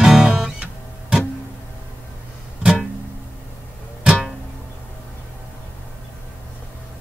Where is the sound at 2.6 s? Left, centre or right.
Centre.